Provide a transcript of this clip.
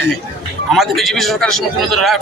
আমাদের বিজেপি সরকারের সময় কোনো।